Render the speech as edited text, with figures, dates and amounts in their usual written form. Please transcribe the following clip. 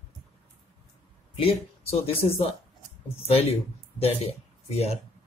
Clear? So this is the value that we are